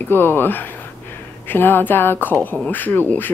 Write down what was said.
一个 Chanel 家的口红是50。